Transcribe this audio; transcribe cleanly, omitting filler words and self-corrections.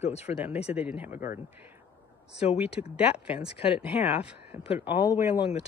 Goats for them. They said they didn't have a garden. So we took that fence, cut it in half, and put it all the way along the